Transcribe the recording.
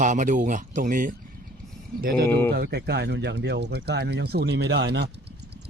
พามาดูไงตรงนี้ เดี๋ยวจะดูแต่ใกล้ๆนู่นอย่างเดียวใกล้ๆนู่นยังสู้นี่ไม่ได้นะ